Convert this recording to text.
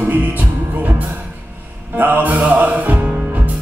Me to go back now that I.